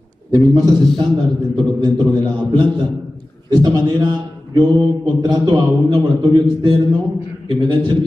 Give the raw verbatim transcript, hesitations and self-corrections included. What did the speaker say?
De mis masas estándar dentro, dentro de la planta. De esta manera yo contrato a un laboratorio externo que me da el servicio.